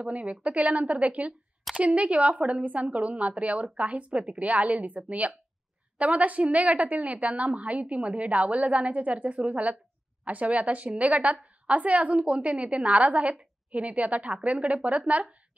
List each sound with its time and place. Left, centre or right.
0.0 s a woman's voice: right